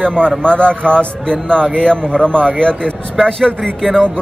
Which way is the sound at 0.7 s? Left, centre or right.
Left.